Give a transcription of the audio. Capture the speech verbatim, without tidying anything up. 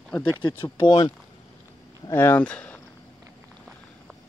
Addicted to porn and.